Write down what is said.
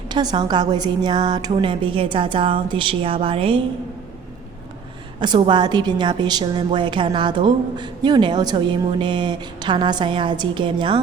ထပ်ဆောင်းကာကွယ်ဆေးများထိုးနှံပေးခဲ့ကြကြောင်းသိရှိရပါသည်။အဆိုပါအသိပညာပေးရှင်းလင်းပွဲအခမ်းအနားသို့မြို့နယ်အုပ်ချုပ်ရေးမှူးနှင့်ဌာနဆိုင်ရာအကြီးအကဲများ။